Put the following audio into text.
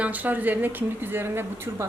İnançlar üzerinde, kimlik üzerinde bu tür